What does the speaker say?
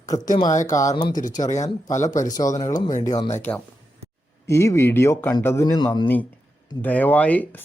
കൃത്യമായ കാരണം തിരിച്ചറിയാൻ പല പരിശോധനകളും വേണ്ടി വന്നേക്കാം. ഈ വീഡിയോ കണ്ടതിന് നന്ദി. ദയവായി.